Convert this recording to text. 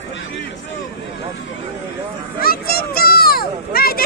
Hai,